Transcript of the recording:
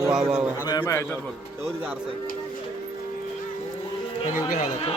वा वा वा. ह्याच्यात बघ. हा घेऊ की हा दाखव.